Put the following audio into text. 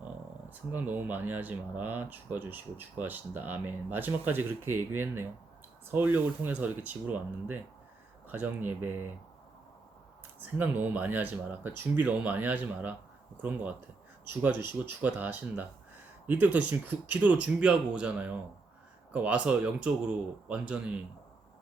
생각 너무 많이 하지 마라. 주가 주시고 주가 하신다. 아멘. 마지막까지 그렇게 얘기했네요. 서울역을 통해서 이렇게 집으로 왔는데 가정예배 생각 너무 많이 하지 마라. 그러니까 준비 너무 많이 하지 마라. 뭐 그런 것 같아. 주가 주시고 주가 다 하신다. 이때부터 지금 기도로 준비하고 오잖아요. 그러니까 와서 영적으로 완전히.